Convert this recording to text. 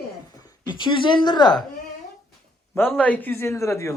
250 lira. Vallahi 250 lira diyor.